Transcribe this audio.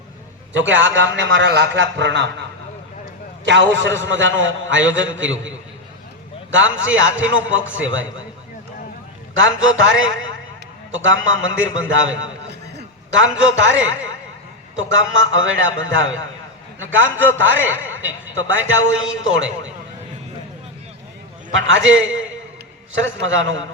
જોકે આ ગામને મારા લાખ લાખ પ્રણામ કે આવું સરસ મજાનું આયોજન કર્યું. ગામ સી હાથીનો પગ છે ભાઈ. ગામ જો ધારે તો ગામમાં મંદિર બંધાવે, ગામ જો ધારે તો ગામમાં અવેડા બંધાવે, અને ગામ જો ધારે તો બાંધ્યા હોય ઈ તોડે. પણ આજે સરસ મજાનું.